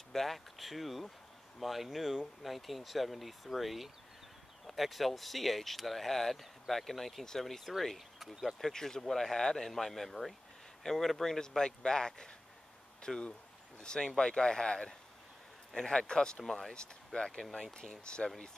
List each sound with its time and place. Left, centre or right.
0.1 s speech: centre
8.2 s speech: centre
8.5 s speech: centre
16.4 s speech: centre
16.7 s speech: left